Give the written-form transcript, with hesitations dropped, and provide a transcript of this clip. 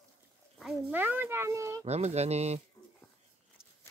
अनि मामु जाने। मामु जाने।